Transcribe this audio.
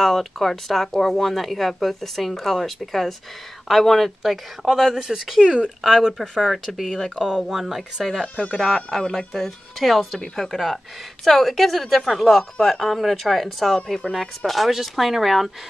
Solid cardstock or one that you have both the same colors, because I wanted, like, although this is cute, I would prefer it to be like all one, like say that polka dot, I would like the tails to be polka dot. So it gives it a different look, but I'm going to try it in solid paper next. But I was just playing around.